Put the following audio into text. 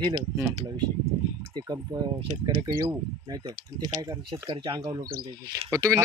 दिलं, संपला विषय. ते शेतकऱ्याकडे येऊ नाही तर, आणि ते काय करणार, शेतकऱ्याच्या अंगावर लोटून द्यायचे. मग तुम्ही.